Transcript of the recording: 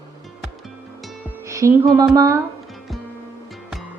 সিংহ মামা।